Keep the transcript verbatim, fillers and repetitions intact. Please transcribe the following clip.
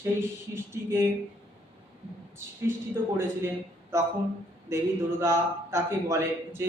সেই সৃষ্টিকে সৃষ্টিত করেছিলেন। তখন দেবী দুর্গা তাকে বলেন যে।